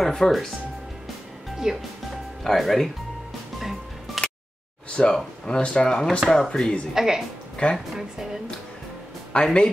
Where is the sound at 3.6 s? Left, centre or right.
Centre.